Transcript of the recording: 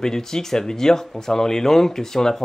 Propédeutique, ça veut dire, concernant les langues, que si on apprend